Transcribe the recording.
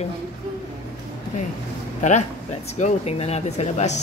Okay. Tara, let's go. Tingnan natin sa labas.